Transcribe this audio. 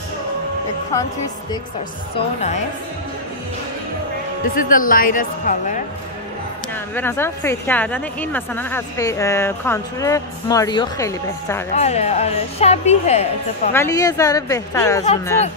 The contour sticks are so nice. This is the lightest color. به نظرم fade کردن این مثلا از contour ماریو خیلی بهتره. آره، شبیه اتفاقا. ولی یه ذره بهتر از اونه.